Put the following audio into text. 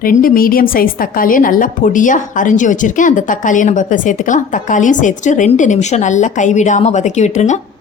2 medium size தக்காளியை நல்லா பொடியாக அரிஞ்சு வச்சுருக்கேன். அந்த தக்காளியை நம்ம இப்போ சேர்த்துக்கலாம். தக்காளியும் சேர்த்துட்டு 2 நிமிஷம் நல்லா கைவிடாமல் வதக்கி விட்டுருங்க.